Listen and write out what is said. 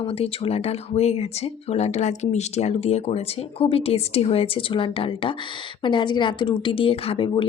আমাদের ছোলার ডাল হয়ে গেছে। ছোলার ডাল আজকে মিষ্টি আলু দিয়ে করেছে, খুবই টেস্টি হয়েছে ছোলার ডালটা। মানে আজকে রাতে রুটি দিয়ে খাবে বলে।